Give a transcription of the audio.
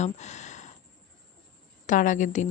তার আগের দিন।